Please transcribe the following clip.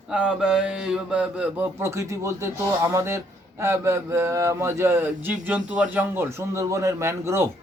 প্রকৃতি বলতে তো আমাদের জীবজন্তু আর জঙ্গল, সুন্দরবনের ম্যানগ্রোভ।